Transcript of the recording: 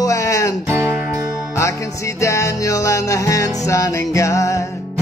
And I can see Daniel and the hand signing guy.